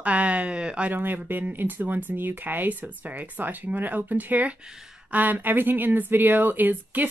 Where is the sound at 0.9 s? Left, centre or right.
Right.